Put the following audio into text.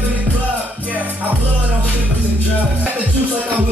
In the club, yeah. I blow it on strippers and drugs. Got the juice like I'm.